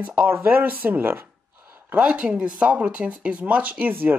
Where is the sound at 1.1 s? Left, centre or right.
Right.